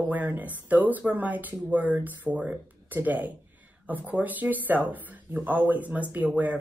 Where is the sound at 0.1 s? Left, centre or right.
Right.